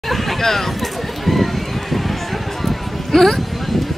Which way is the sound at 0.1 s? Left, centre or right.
Centre.